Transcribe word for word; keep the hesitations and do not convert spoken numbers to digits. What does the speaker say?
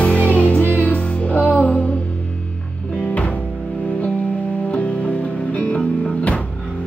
Need you so.